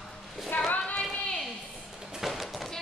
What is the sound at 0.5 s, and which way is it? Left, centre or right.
Child singing, left.